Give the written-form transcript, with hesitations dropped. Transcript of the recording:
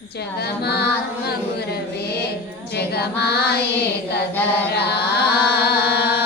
జగమాత్మ గురవే జగమాయే కదరా.